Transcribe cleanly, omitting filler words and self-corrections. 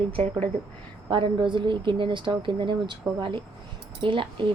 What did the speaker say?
ఉపయోగించకూడదు. వారం రోజులు ఈ గిన్నెను స్టవ్ కిందనే ఉంచుకోవాలి. ఇలా ఈ.